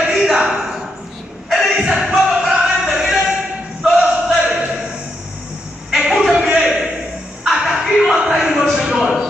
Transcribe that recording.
Vida. Él le dice al pueblo claramente: miren, todos ustedes, escuchen bien, hasta aquí nos ha traído el Señor.